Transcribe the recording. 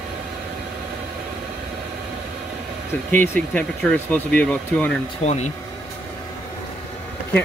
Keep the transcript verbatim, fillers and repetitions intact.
So the casing temperature is supposed to be about two hundred twenty. Can't